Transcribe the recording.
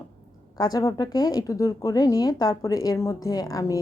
কাঁচা ভাবটাকে একটু দূর করে নিয়ে তারপরে এর মধ্যে আমি